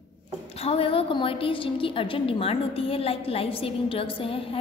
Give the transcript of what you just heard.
however commodities जिनकी urgent demand होती है, like life saving drugs हैं,